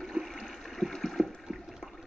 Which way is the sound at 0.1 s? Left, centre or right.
Centre.